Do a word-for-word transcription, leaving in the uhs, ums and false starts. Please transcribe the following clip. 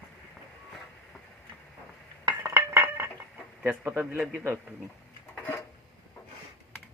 তেজপাতা দিলে দিয়ে দাও একটুখানি।